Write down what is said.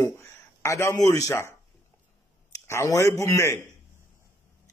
Ádámù Òrìṣà, àwọn able men.